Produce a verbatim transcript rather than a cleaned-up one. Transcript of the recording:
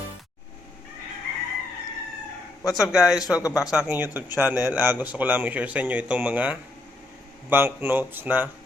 What's up guys? Welcome back sa aking YouTube channel. Uh, gusto ko lamang i-share sa inyo itong mga banknotes na.